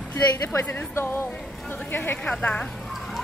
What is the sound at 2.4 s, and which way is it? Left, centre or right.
Speech, left.